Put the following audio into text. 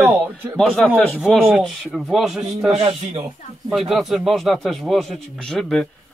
Można też włożyć też, moi drodzy, można też włożyć grzyby.